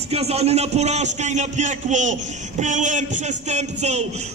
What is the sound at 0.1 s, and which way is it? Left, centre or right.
A man's voice, right.